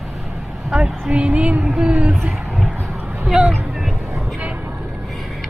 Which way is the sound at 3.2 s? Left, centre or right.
Centre.